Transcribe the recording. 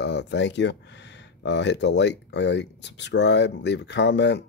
Thank you. Hit the like, subscribe, leave a comment.